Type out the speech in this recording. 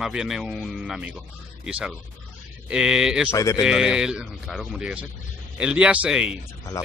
Más viene un amigo y salgo. Eso, de pendoneo. Claro, como tiene que ser. El día 6.